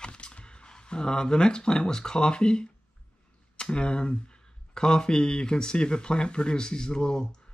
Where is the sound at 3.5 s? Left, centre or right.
Left.